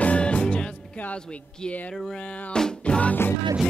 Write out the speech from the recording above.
Just because we get around.